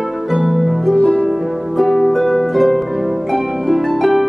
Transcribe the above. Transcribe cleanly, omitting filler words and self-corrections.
(no speech)